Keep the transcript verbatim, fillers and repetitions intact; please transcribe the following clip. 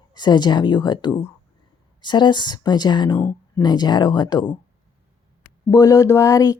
સજાવ્યું હતું. સરસ મજાનો નજારો હતો. બોલો દ્વારિકા.